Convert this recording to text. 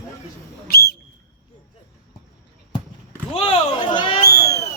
우와!